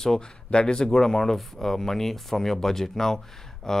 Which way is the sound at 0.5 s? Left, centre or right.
Left.